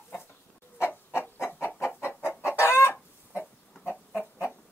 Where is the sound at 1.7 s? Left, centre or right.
Left.